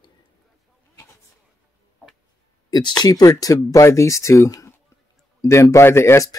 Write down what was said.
It's cheaper to buy these two than buy the S.